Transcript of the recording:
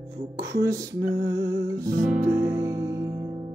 For Christmas Day.